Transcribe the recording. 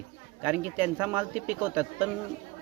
कारण की त्यांचा माल ते पिकवतात, पण.